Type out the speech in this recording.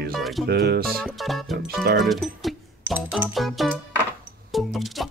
Like this, get them started.